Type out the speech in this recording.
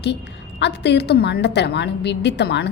അത് തീർത്തും മണ്ടത്തരമാണ്, വിഡ്ഢിത്തമാണ്.